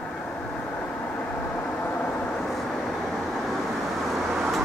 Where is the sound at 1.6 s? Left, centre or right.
Left.